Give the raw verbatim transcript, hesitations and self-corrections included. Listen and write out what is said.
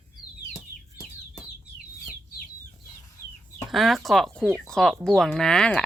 หาเคาะคุเคาะบ่วงนะล่ะ.